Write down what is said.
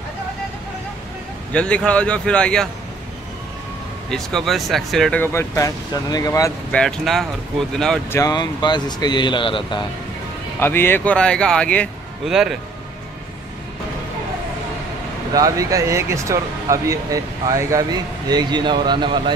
जल्दी खड़ा हो जाओ, फिर आ गया। इसको बस एक्सीलेटर के ऊपर चढ़ने के बाद बैठना और कूदना और जंप, बस इसका यही लगा रहता है। अभी एक और आएगा आगे उधर, रावी का एक स्टोर अभी आएगा भी, एक जीना और आने वाला है।